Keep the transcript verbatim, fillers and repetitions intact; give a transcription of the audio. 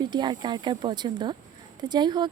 আর কার কার পছন্দ। তো যাই হোক।